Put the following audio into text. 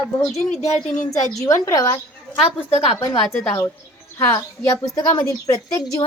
बहुजन विद्यार्थिनींचा जीवन प्रवास हा पुस्तक आपण वाचत आहोत. या पुस्तकामधील प्रत्येक जीवन.